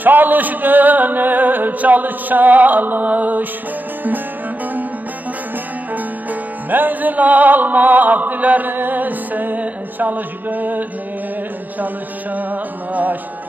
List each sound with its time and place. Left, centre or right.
0.0 s music: right
6.7 s music: right
12.4 s music: right